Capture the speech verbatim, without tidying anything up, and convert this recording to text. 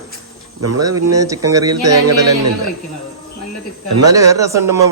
നമ്മള് പിന്നെ ചിക്കൻ കറിയിൽ തേങ്ങ ഇടൽ തന്നെ ഇല്ല. വെക്കുന്നത് നല്ല തിക്ക. എന്നാലും വേറെ രസമുണ്ടമ്മ.